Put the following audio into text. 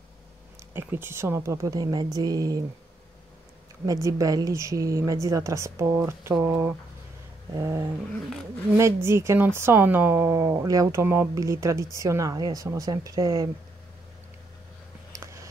E qui ci sono proprio dei mezzi bellici, mezzi da trasporto, mezzi che non sono le automobili tradizionali, sono sempre.